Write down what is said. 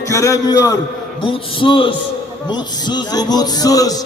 Göremiyor. Mutsuz, mutsuz, umutsuz.